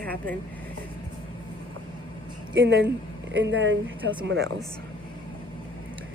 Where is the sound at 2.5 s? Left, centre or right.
Right.